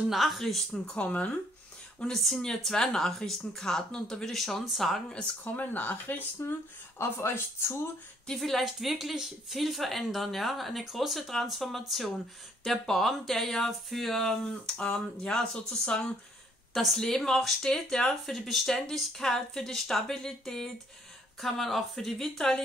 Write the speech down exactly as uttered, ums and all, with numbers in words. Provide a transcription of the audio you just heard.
Nachrichten kommen. Und es sind ja zwei Nachrichtenkarten und da würde ich schon sagen, es kommen Nachrichten auf euch zu, die vielleicht wirklich viel verändern, ja, eine große Transformation. Der Baum, der ja für, ähm, ja, sozusagen das Leben auch steht, ja, für die Beständigkeit, für die Stabilität, kann man auch für die Vitalität.